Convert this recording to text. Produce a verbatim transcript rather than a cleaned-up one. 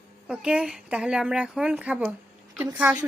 ওকে, তাহলে আমরা এখন খাবো। তুমি খাওয়া শুরু।